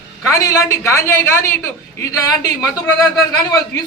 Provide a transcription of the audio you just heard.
కానీ ఇలాంటి గాంజాయి కానీ ఇలాంటి మత్తు పదార్థాలు కానీ వాళ్ళు.